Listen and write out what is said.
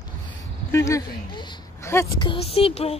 Let's go see Brad.